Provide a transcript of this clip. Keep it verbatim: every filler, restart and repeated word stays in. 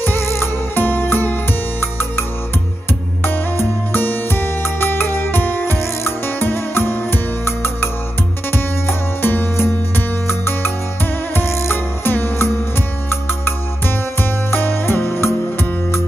(no speech)